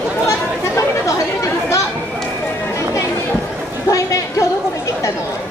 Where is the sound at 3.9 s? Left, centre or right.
Left.